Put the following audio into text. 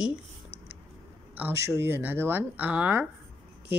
I'll show you another one. R.